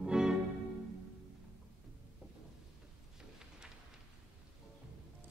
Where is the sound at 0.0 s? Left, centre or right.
Centre.